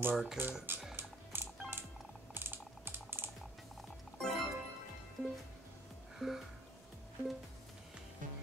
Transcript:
Market.